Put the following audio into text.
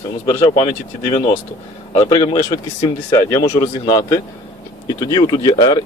Воно збереже в пам'яті ті 90. Але, наприклад, моя швидкість 70, я можу розігнати, і тоді отут є R.